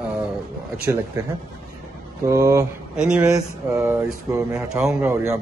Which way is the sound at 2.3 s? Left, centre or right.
Centre.